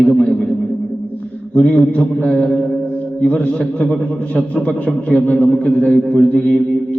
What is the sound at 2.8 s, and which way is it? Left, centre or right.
A man's voice, left.